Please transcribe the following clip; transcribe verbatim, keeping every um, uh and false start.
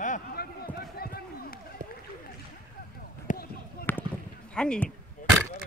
Fang ihn!